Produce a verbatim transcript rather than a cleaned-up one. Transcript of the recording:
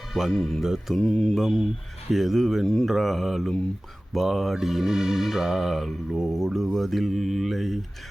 வந்த துன்பம் எதுவென்றாலும் வாடி நின்றால் ஓடுவதில்லை.